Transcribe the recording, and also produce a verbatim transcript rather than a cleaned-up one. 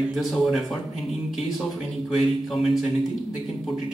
This our effort, and in case of any query, comments, anything, they can put it.